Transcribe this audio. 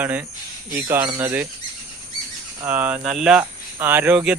ആണ് ഈ കാണുന്നത്. നല്ല ആരോഗ്യ.